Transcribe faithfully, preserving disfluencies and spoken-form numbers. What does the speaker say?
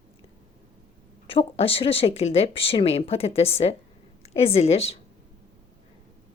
Çok aşırı şekilde pişirmeyin patatesi, ezilir.